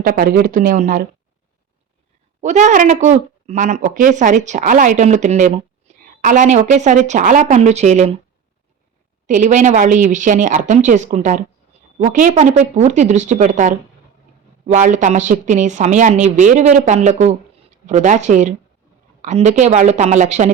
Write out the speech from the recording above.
పరిగెడుతూనే ఉన్నారు. ఉదాహరణకు మనం ఒకేసారి చాలా ఐటెంలు తినలేము. అలానే ఒకేసారి చాలా పనులు చేయలేము. తెలివైన వాళ్ళు ఈ విషయాన్ని అర్థం చేసుకుంటారు. ఒకే పనిపై పూర్తి దృష్టి పెడతారు. వాళ్ళు తమ శక్తిని, సమయాన్ని వేరువేరు పనులకు వృధా చేయరు. అందుకే వాళ్ళు తమ లక్ష్యాన్ని